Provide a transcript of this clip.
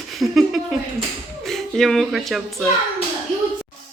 Йому хоча б це.